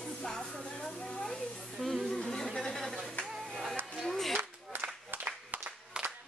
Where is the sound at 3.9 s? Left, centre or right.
Centre.